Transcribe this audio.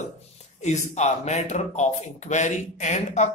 Is a matter of inquiry and a